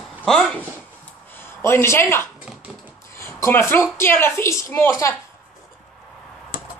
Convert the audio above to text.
Ja. Vad händer sen då? Kommer flock jävla fiskmåsar.